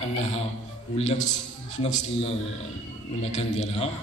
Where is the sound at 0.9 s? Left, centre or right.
Centre.